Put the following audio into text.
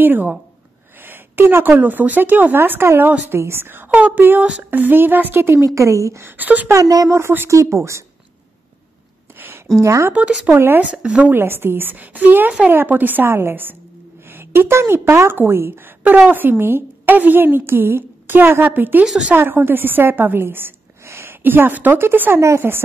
Πύργο. Την ακολουθούσε και ο δάσκαλός της, ο οποίος δίδασκε τη μικρή στους πανέμορφους κήπους. Μια από τις πολλές δούλες της διέφερε από τις άλλες. Ήταν υπάκουη, πρόθυμη, ευγενική και αγαπητή στους άρχοντες της έπαυλης. Γι' αυτό και της ανέθεσαν.